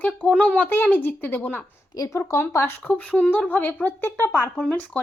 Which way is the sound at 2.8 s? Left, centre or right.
Left.